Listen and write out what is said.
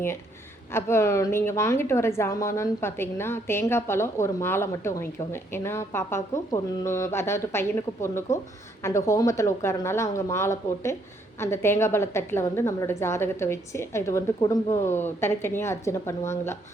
அப்போ நீங்கள் வாங்கிட்டு வர ஜாமானம்னு பார்த்தீங்கன்னா தேங்காய் பழம் ஒரு மாலை மட்டும் வாங்கிக்கோங்க. ஏன்னா பாப்பாவுக்கும் பொண்ணு, அதாவது பையனுக்கும் பொண்ணுக்கும் அந்த ஹோமத்தில் உட்காரனால அவங்க மாலை போட்டு அந்த தேங்காய் பழத்தட்டில் வந்து நம்மளோட ஜாதகத்தை வச்சு இது வந்து குடும்பம் தனித்தனியாக அர்ச்சனை பண்ணுவாங்களாம்.